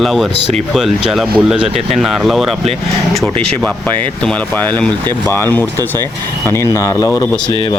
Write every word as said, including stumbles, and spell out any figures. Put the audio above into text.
नारळावर श्रीफल ज्याला बोललं जाते, ते नारळावर आपले छोटेसे बाप्पा आहेत. तुम्हाला पाहायला मिळते, बालमूर्तच आहे आणि नारळावर बसलेले.